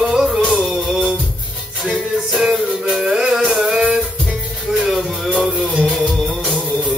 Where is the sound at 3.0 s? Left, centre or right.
Centre.